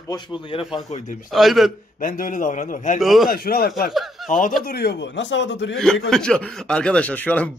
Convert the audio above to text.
Boş bulduğun yere fan koy demişler. Aynen. Ben de öyle davrandım. Bak, hatta şuna bak bak. Havada duruyor bu. Nasıl havada duruyor? Cenk Hoca. Hocam, arkadaşlar şu an.